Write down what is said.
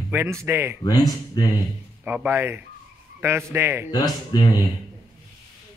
Wednesday Wednesday. ต่อไป Thursday. Thursday.